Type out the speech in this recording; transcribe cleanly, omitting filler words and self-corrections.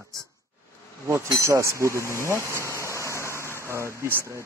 Вот сейчас буду менять. Быстро.